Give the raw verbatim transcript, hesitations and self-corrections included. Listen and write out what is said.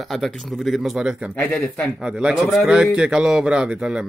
Άντε, να κλείσουμε το βίντεο γιατί μας βαρέθηκαν. Άντε, άντε, φτάνει. Άντε, like, Καλό βράδυ. Subscribe και καλό βράδυ. Τα λέμε.